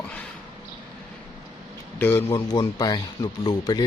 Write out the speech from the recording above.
เดินวนๆไปหลูบๆไป